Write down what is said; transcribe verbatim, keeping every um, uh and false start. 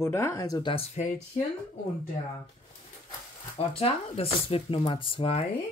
Buddha, also das Fältchen und der Otter, das ist W I P Nummer zwei.